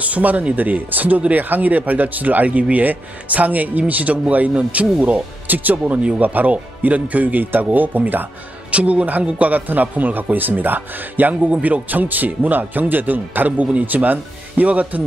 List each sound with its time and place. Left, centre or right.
0.0 s speech: right
5.5 s speech: right
8.7 s speech: right
11.5 s speech: right